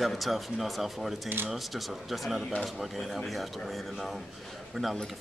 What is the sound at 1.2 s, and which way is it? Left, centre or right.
Speech, right.